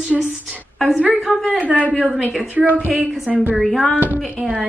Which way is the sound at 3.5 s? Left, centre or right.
Centre.